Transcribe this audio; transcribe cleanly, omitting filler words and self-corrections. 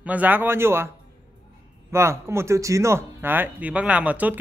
Mà giá có bao nhiêu ạ? Vâng, có 1,9 triệu thôi. Đấy, thì bác làm mà chốt.